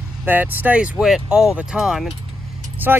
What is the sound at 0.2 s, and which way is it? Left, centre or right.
Speech, centre.